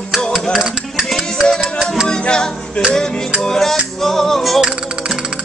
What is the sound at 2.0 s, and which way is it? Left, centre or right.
Music, left.